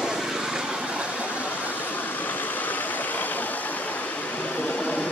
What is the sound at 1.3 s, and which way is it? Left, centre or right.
Vehicle, left.